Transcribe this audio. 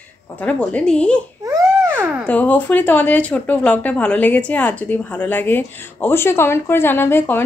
কথাটা বলে নি। তো হোপফুলি তোমাদের এই ছোট্ট ব্লগটা ভালো লেগেছে, আর যদি ভালো লাগে অবশ্যই কমেন্ট করে জানাবে। কমেন্ট।